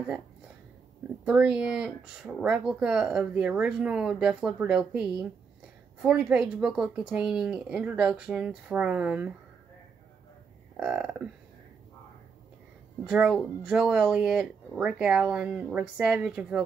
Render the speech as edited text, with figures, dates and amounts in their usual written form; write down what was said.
3-inch replica of the original Def Leppard LP. 40-page booklet containing introductions from Joe Elliott, Rick Allen, Rick Savage, and Phil.